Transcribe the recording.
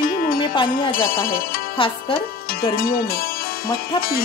ही मुंह में पानी आ जाता है, खासकर गर्मियों में। मट्ठा पीने।